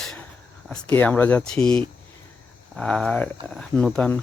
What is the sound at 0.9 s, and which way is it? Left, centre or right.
Speech, centre.